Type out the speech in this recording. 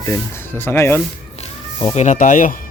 So sa ngayon, okay na tayo.